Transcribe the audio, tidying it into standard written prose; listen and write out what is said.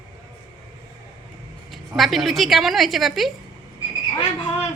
বাপির লুচি কেমন হয়েছে বাপি? অনেক ভালো।